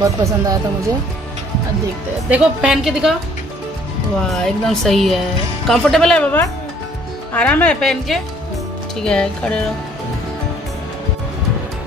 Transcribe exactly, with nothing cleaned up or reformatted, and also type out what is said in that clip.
बहुत पसंद आया था मुझे। अब देखते हैं, देखो पहन के दिखाओ। वाह एकदम सही है, कंफर्टेबल है बाबा, आराम है पहन के। ठीक है, खड़े रहो।